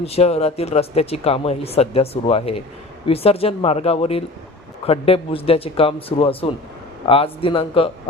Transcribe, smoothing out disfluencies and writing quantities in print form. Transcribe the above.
शहरातील रस्त्याची कामंही सध्या सुरू आहे. विसर्जन मार्गावरील खड्डे बुजण्याचे काम सुरू असून आज दिनांक.